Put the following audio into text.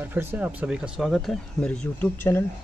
फिर से आप सभी का स्वागत है मेरे YouTube channel.